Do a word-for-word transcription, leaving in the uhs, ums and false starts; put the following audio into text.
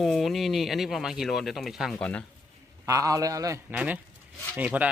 นี่นี่อันนี้ประมาณกิโลเดี๋ยวต้องไปชั่งก่อนนะ เอาเอาเลยเอาเลยไหนเนี่ย นี่พอได้